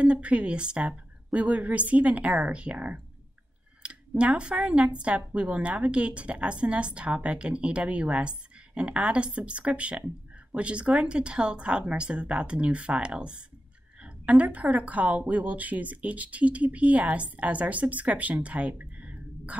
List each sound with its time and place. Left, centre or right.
0.0 s speech: right